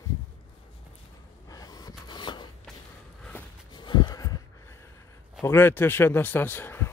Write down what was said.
Pogledajte još jedna staza.